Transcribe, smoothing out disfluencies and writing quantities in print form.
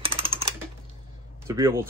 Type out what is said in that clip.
To be able